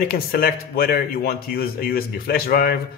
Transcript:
You can select whether you want to use a USB flash drive.